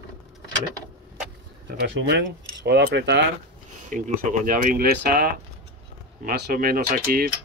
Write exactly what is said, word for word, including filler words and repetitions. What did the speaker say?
¿Vale? En resumen, puedo apretar incluso con llave inglesa, más o menos aquí.